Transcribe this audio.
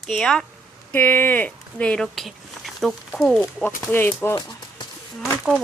할게요. 이렇게, 네, 이렇게 놓고 왔고요. 이거 한꺼번에.